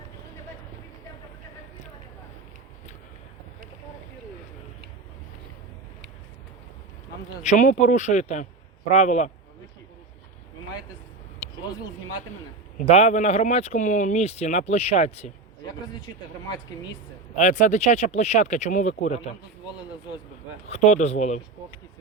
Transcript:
Нам за Чому порушуєте правила? Ви маєте дозвіл знімати мене? Да, ви на громадському місці, на площадці. А як розлічити громадське місце? Це дитяча площадка, чому ви курите? А нам дозволили з ОСББ. Хто дозволив? Шишковський.